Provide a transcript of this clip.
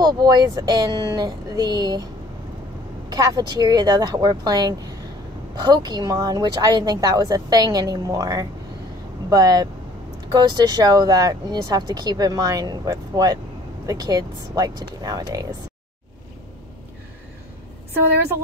Boys in the cafeteria though that were playing Pokemon, which I didn't think that was a thing anymore, but goes to show that you just have to keep in mind with what the kids like to do nowadays. So there was a